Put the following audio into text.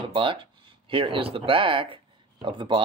The box. Here is the back of the box.